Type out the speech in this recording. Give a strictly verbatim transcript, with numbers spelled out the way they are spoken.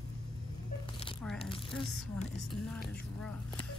Whereas this one is not as rough.